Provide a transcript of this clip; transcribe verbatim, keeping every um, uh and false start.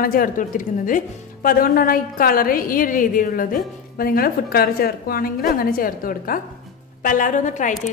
ചേർത്ത് കൊടുത്തിരിക്കുന്നത്. അപ്പോൾ അതുകൊണ്ടാണ് ഈ കളറ് ഈ ഒരു രീതിയിലുള്ളത്. അപ്പോൾ നിങ്ങൾ ഫുഡ് കളർ ചേർക്കുവാണെങ്കിൽ അങ്ങനെ ചേർത്ത് കൊടുക്കുക. അപ്പോൾ എല്ലാവരും ഒന്ന് ട്രൈ ചെയ്ത്.